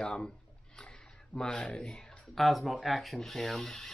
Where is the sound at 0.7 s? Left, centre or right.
Centre.